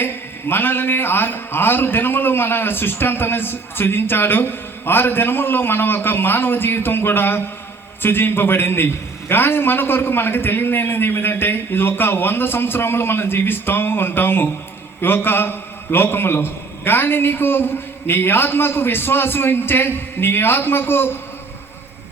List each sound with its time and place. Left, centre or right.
0.0 s a man's voice: left